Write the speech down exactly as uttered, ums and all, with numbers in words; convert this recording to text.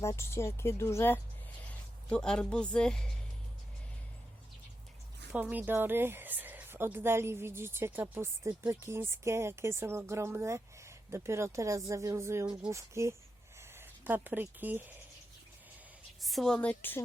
Zobaczcie, jakie duże. Tu arbuzy, pomidory. W oddali widzicie kapusty pekińskie, jakie są ogromne. Dopiero teraz zawiązują główki, papryki, słoneczniki.